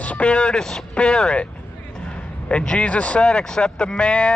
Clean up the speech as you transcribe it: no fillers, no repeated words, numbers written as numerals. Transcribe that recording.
Spirit is spirit. And Jesus said, except a man